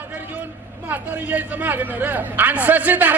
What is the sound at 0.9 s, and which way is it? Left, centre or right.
A man's voice, centre.